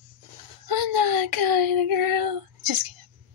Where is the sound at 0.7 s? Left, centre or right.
Right.